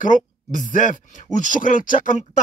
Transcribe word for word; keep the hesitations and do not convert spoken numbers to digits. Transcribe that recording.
بزاف، وشكرا للطاقم.